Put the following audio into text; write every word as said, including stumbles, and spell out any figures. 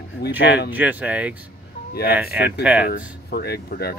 We bought them, just, just eggs. Yeah, and, and pets for, for egg production.